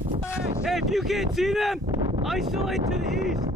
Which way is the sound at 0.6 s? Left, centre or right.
Centre.